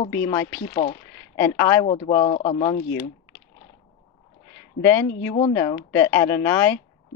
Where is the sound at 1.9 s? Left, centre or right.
Centre.